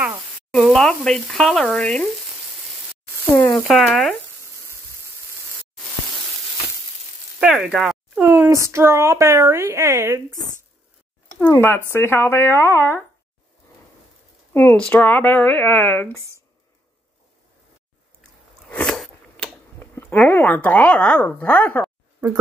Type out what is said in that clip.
Lovely coloring. Okay. There you go. Strawberry eggs. Let's see how they are. Strawberry eggs. Oh my god, I was.